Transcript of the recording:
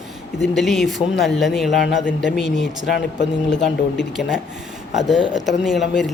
ഇതിന്റെ ലീഫും നല്ല നീളമാണ്. അതിന്റെ മിനിയേച്ചറാണ് ഇപ്പം നിങ്ങൾ കണ്ടുകൊണ്ടിരിക്കണത്. അത് എത്ര നീളം വരില്ല.